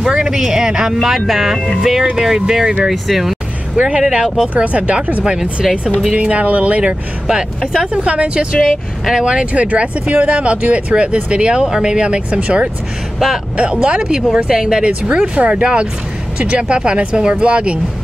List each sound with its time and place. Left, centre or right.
0.0 s speech: centre
1.0 s speech: centre
3.7 s speech: right
4.0 s speech: centre
5.2 s speech: centre
6.8 s speech: centre
7.9 s speech: right
15.1 s speech: right